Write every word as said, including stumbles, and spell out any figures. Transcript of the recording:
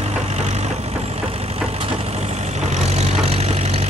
(no speech)